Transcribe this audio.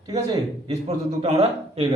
ঠিক আছে, স্পর্শক দুটো আমরা পেয়ে গেলাম।